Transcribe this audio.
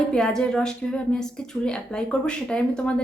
পেঁয়াজের রস কীভাবে আমি আজকে চুলে অ্যাপ্লাই করব সেটাই আমি তোমাদের।